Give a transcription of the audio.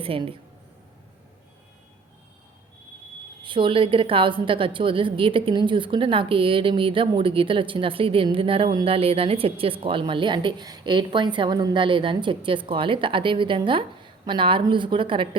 చేసేయండి. షోల్డర్ దగ్గర కావాల్సినంత ఖర్చు వదిలేసి గీత కింద నుంచి చూసుకుంటే నాకు 7 మీద 3 గీతలు వచ్చింది. అసలు ఇది 8.5 ఉందా లేదా అని చెక్ చేసుకోవాలి మళ్ళీ, అంటే 8.7 ఉందా లేదా అని చెక్ చేసుకోవాలి. అదేవిధంగా మన ఆర్మ్ లూజ్ కూడా కరెక్ట్.